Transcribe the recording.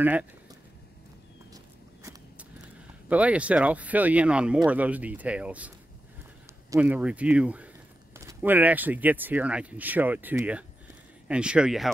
Internet. But like I said, I'll fill you in on more of those details when the review, when it actually gets here and I can show it to you and show you how.